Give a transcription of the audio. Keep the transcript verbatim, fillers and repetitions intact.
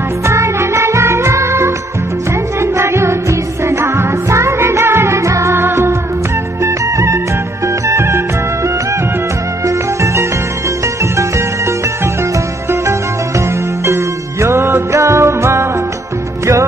सा ला ला ला ला, झन् झन् बढ्यो तिर्सना, सा ला ला ला ला। यो गाउँमा। यो।